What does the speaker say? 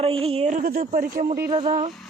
ஏறுகுது, பறிக்க முடியலதான்.